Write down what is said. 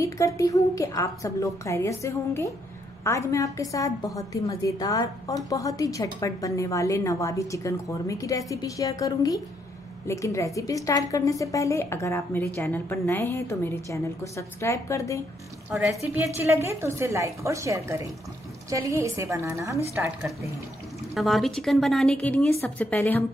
उम्मीद करती हूँ कि आप सब लोग खैरियत से होंगे। आज मैं आपके साथ बहुत ही मज़ेदार और बहुत ही झटपट बनने वाले नवाबी चिकन कौरमे की रेसिपी शेयर करूँगी। लेकिन रेसिपी स्टार्ट करने से पहले अगर आप मेरे चैनल पर नए हैं तो मेरे चैनल को सब्सक्राइब कर दें और रेसिपी अच्छी लगे तो उसे लाइक और शेयर करें। चलिए इसे बनाना हम स्टार्ट करते हैं। नवाबी चिकन बनाने के लिए सबसे पहले हम